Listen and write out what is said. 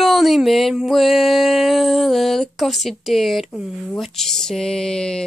Only meant well, of course you did. What you say?